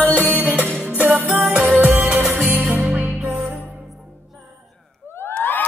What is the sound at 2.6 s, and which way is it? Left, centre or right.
Music, right.